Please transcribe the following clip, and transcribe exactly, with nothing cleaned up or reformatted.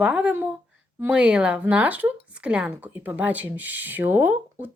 Добавимо мила в нашу склянку і побачимо, що.